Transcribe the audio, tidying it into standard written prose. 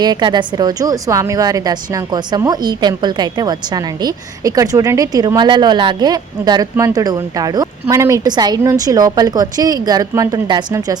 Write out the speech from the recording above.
ఏకాదశి రోజు స్వామివారి దర్శనం కోసము ఈ టెంపుల్కి అయితే వచ్చానండి. ఇక్కడ చూడండి, తిరుమలలో లాగే గరుత్మంతుడు ఉంటాడు. మనం ఇటు సైడ్ నుంచి లోపలికి వచ్చి గరుత్మంతుని దర్శనం.